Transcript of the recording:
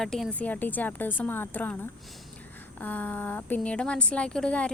NCERT chapters മാത്രമാണ്. പിന്നീട് മനസ്സിലാക്കിയൊരു കാര്യം.